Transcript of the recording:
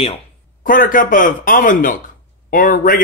Quarter cup of almond milk or regular.